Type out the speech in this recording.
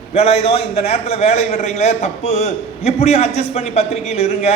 வேலாயுதம் இந்த நேரத்தில் வேலை விடுறீங்களே தப்பு, எப்படியும் அட்ஜஸ்ட் பண்ணி பத்திரிகையில் இருங்க.